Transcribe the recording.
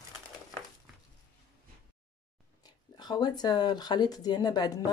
الأخوات الخليط ديالنا بعد ما.